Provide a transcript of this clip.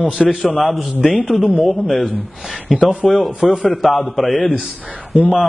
selecionados dentro do morro mesmo. Então foi ofertado para eles uma